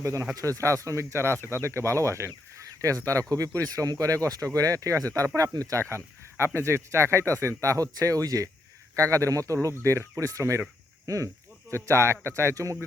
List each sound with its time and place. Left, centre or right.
0.0 s speech: right